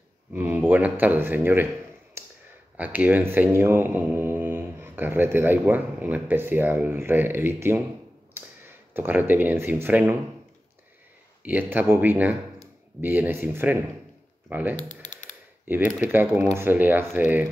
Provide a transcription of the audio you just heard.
Buenas tardes, señores. Aquí os enseño un carrete Daiwa, un especial Red Edition. Estos carretes vienen sin freno y esta bobina viene sin freno, ¿vale? Y voy a explicar cómo se le hace.